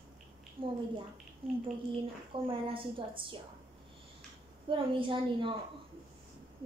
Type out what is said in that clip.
Mo vediamo un pochino com'è la situazione. Però mi sa di no.